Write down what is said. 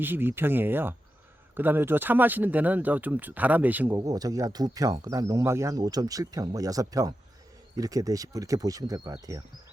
22평이에요. 그 다음에 저 차 마시는 데는 저 좀 달아매신 거고, 저기가 2평, 그 다음에 농막이 한 5.7평, 뭐 6평 이렇게 보시면 될 것 같아요.